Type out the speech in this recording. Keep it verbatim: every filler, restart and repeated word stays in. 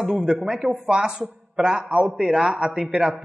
Dúvida, como é que eu faço para alterar a temperatura?